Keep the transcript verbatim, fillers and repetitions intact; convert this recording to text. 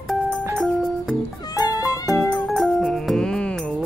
อืม